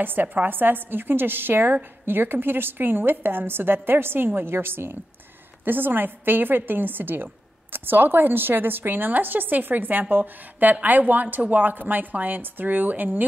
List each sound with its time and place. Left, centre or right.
0.0 s a woman's voice: right